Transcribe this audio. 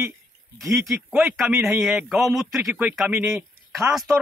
घी की कोई कमी नहीं है, गौमूत्र की कोई कमी नहीं। खास तौर।